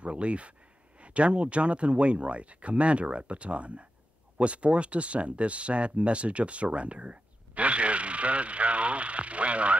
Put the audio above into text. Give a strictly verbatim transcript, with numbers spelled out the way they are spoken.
Relief, General Jonathan Wainwright, commander at Bataan, was forced to send this sad message of surrender. This is Lieutenant General Wainwright.